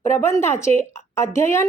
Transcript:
प्रबंधाचे अध्ययन.